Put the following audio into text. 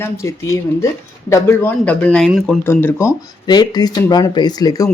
சேர்த்தியே வந்து 1199 கொண்டு வந்திருக்கோம். ரேட் ரீசனபிளான ப்ரைஸில் இருக்குது.